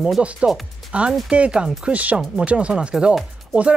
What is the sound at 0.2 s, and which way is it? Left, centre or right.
Speech, right.